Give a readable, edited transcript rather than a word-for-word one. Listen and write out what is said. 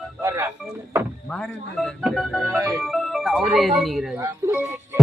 வர்றா. அவரே ஏறி நிக்கிறாரு.